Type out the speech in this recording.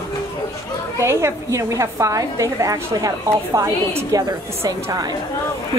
They have, you know, we have five. They have actually had all five in together at the same time.